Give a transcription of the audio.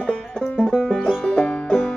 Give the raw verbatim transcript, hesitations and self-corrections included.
(no speech)